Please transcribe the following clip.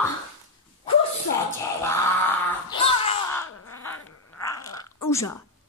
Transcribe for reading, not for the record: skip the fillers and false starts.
Cus'è? Usa.